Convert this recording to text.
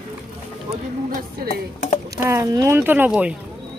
হ্যাঁ, নুন তো নেবই।